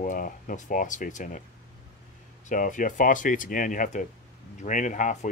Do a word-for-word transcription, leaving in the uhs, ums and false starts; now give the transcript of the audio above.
uh, no phosphates in it. So if you have phosphates, again, you have to drain it halfway.